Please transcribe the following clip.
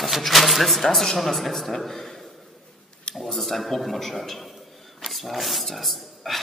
Das wird schon das Letzte. Das ist schon das Letzte. Oh, es ist ein Pokémon-Shirt. Und zwar ist das.